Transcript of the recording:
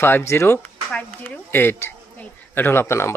50 50 8। 8। এটা হলো আপনার নাম্বার।